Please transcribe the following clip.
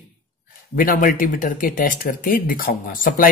बिना मल्टीमीटर के टेस्ट करके दिखाऊंगा। सप्लाई।